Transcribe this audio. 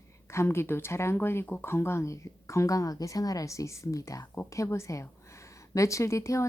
감기도 잘 안 걸리고 건강하게 생활할 수 있습니다. 꼭 해보세요. 며칠 뒤 퇴원.